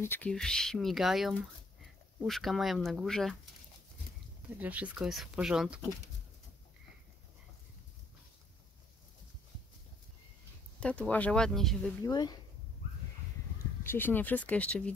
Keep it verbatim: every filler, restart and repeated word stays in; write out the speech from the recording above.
Króliczki już śmigają, łóżka mają na górze, także wszystko jest w porządku. Tatuaże ładnie się wybiły. Oczywiście nie wszystkie jeszcze widzę.